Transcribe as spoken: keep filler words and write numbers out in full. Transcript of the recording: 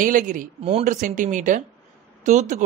நீலகிரி மூன்று சென்டிமீட்டர், தூத்துக்குடி.